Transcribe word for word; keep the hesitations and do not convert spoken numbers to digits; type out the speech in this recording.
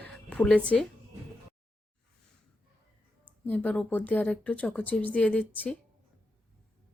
ফুলেছে। এবার উপর দিয়ে আর একটু চকো চিপস দিয়ে দিচ্ছি।